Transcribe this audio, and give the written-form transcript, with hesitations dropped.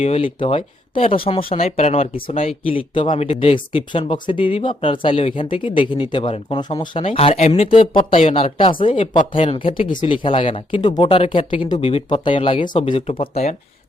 কিভাবে লিখতে হয়। তো এটা সমস্যা নাই, প্যারানোয়ার কিছু নাই। কি লিখতে হবে আমি ডেসক্রিপশন বক্সে দিয়ে দিব, আপনারা চাইলে ওইখান থেকে দেখে নিতে পারেন, কোনো সমস্যা নাই। আর এমনিতে প্রত্যয়ন আরেকটা আছে, এই প্রত্যয়নের ক্ষেত্রে কিছু লেখা লাগে না, কিন্তু ভোটারের ক্ষেত্রে কিন্তু বিবিধ প্রত্যয়ন লাগে, 24 প্রত্যয়ন।